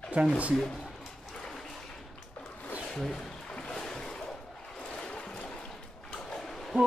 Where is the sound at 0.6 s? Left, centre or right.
Centre.